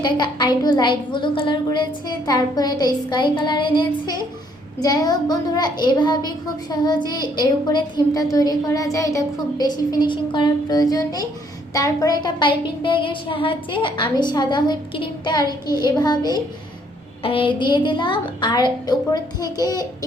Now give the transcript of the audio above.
এটাকে আরেকটু light blue colour করেছে, তারপরে এটা স্কাই কালার এনেছে। যাই হোক বন্ধুরা, এভাবেই খুব সহজেই এর উপরে থিমটা তৈরি করা যায়। এটা খুব বেশি ফিনিশিং করার প্রয়োজন নেই। তারপরে এটা পাইপিং ব্যাগের সাহায্যে আমি সাদা হুইপ ক্রিমটা আর কি এভাবেই দিয়ে দিলাম। আর উপর থেকে।